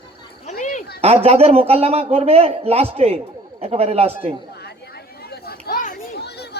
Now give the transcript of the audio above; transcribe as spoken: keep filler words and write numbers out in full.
আর যাদের মোকাল্লামা করবে লাস্টে, একেবারে লাস্টে।